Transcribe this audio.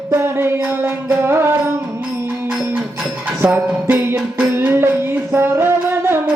தடை அலங்காரம் சக்தியின் பிள்ளை சரவண.